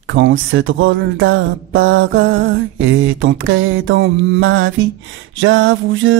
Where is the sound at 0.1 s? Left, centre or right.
Right.